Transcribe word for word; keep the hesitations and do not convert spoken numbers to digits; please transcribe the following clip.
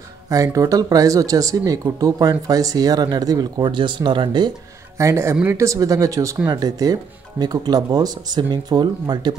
And total price వచ్చేసి మీకు two point five CR అనేది వీళ్ళు కోట్ చేస్తున్నారండి. అండ్ అమ్యూనిటీస్ విధంగా చూసుకున్నట్టయితే మీకు club house, swimming pool, multi.